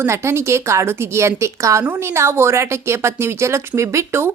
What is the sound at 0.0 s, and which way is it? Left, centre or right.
A woman's voice, right.